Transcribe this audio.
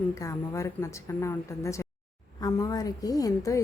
ఇంకా అమ్మవారికి నచ్చకుండా ఉంటుందా? అమ్మవారికి ఎంతో.